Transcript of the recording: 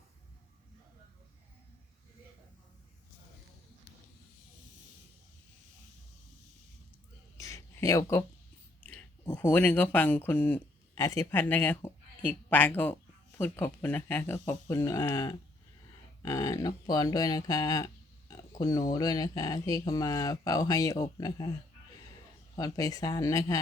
เดี๋ยวก็ หูหนึ่งก็ฟังคุณอาศิพัฒน์นะคะ อีกปากก็พูดขอบคุณนะคะ ก็ขอบคุณ น้องปอนด้วยนะคะ คุณหนูด้วยนะคะ ที่เขามาเฝ้าให้ยายอบนะคะ พรไพศาลนะคะ